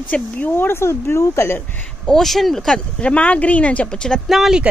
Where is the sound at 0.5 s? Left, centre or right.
Left.